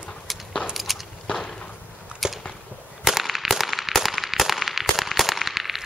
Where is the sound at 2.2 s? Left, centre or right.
Centre.